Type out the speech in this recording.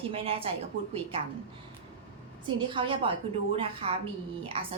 ที่ไม่แน่ใจก็พูดคุยกัน สิ่งที่เขาอยากบอกให้คุณรู้นะคะ มีอัศ